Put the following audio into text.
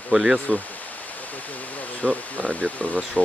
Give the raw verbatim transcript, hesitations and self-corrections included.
По лесу. Все, а где-то зашел.